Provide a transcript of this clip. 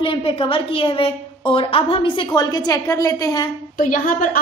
Flame पे cover किए हुए, और अब हम इसे खोल के चेक कर लेते हैं। तो यहाँ पर।